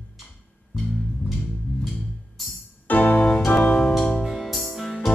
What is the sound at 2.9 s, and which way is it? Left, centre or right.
Music, left.